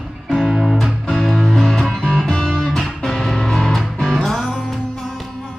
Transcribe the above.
(no speech)